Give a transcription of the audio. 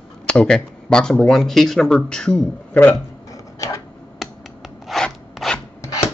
Okay, box number 1, case number 2 coming up.